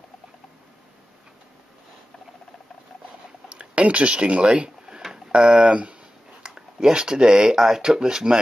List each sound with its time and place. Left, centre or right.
3.4 s speech: right
4.6 s a sound: right
5.1 s speech: right